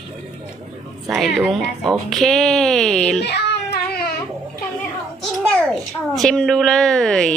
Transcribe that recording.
สายลุงโอเค กินเลย ชิมดูเลย